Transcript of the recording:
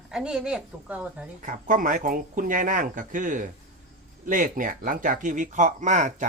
อันนี้เลขตัวเก่าเถอะดิ ครับความหมายของคุณยายนางก็คือ เลขเนี่ยหลังจากที่วิเคราะห์มาจ